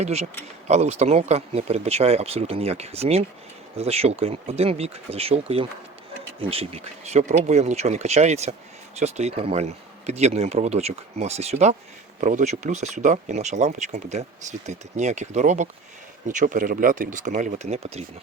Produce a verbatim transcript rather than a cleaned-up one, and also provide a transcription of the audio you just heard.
Байдуже, але установка не передбачає абсолютно ніяких змін. Защолкуємо один бік, защолкуємо інший бік. Все пробуємо, нічого не качається, все стоїть нормально. Під'єднуємо проводочок маси сюди, проводочок плюса сюди, і наша лампочка буде світити. Ніяких доробок, нічого переробляти і вдосконалювати не потрібно.